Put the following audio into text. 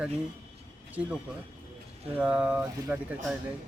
ठिकाणची लोक जिल्हाधिकारी कार्यालय.